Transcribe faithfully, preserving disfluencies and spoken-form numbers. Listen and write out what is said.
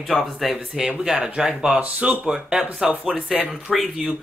Jarvis Davis here, and we got a Dragon Ball Super episode forty-seven preview.